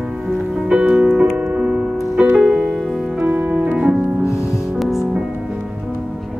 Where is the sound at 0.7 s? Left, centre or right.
Centre.